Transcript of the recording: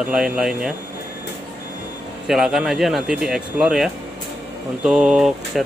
Lain-lainnya. Silakan aja nanti dieksplor ya. Untuk.